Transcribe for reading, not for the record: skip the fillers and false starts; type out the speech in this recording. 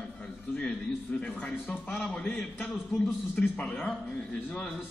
Ευχαριστώ για τη δική σου. Ευχαριστώ πάρα πολύ. Πιάνω τους πούντους τους τρεις πάλι, α. Εσύ βάλες.